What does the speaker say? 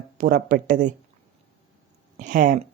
പുറപ്പെട്ടത്? ഹാം.